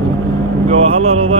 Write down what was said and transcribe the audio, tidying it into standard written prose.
قواه الله رضا.